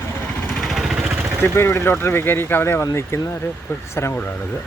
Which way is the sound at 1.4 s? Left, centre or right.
Left.